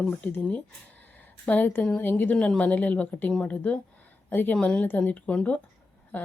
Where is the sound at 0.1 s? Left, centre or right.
Left.